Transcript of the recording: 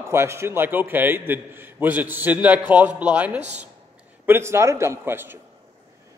Question, like, okay, was it sin that caused blindness? But it's not a dumb question.